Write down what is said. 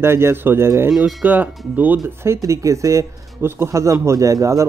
Digest हो जाएगा, यानी उसका दूध सही तरीके से उसको हज़म हो जाएगा। अगर